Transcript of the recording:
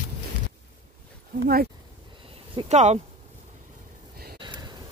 Oh my, is it gone?